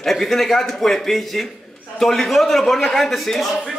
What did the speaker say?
Επειδή είναι κάτι που επήγει, το λιγότερο μπορεί να κάνετε εσείς.